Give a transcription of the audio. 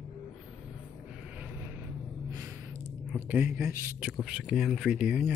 Oke guys, cukup sekian videonya.